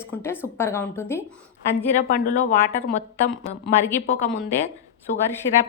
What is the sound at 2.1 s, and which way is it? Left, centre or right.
Speech, left.